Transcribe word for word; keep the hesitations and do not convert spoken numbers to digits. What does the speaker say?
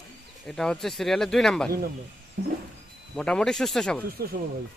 এটা হচ্ছে সিরিয়ালের দুই নাম্বার। দুই নম্বর। মোটামুটি সুস্থ সবল। সুস্থ সবল ভাই।